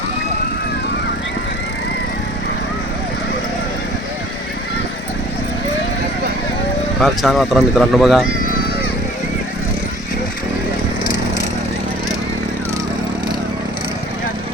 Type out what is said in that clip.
फार छान वातावरण मित्रांनो बघा.